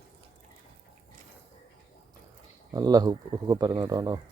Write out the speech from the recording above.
നല്ല ഹുക്കപ്പായിരുന്നു കേട്ടോ.